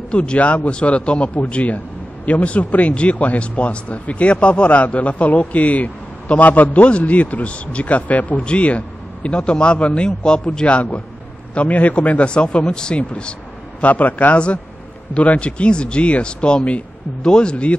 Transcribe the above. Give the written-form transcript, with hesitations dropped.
De água a senhora toma por dia? E eu me surpreendi com a resposta. Fiquei apavorado. Ela falou que tomava 2 litros de café por dia e não tomava nem um copo de água. Então minha recomendação foi muito simples. Vá para casa, durante 15 dias tome 2 litros.